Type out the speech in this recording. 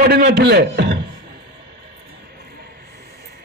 ପଡ଼ିନଥିଲେ।